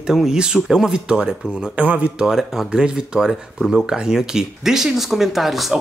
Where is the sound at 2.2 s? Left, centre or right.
Centre.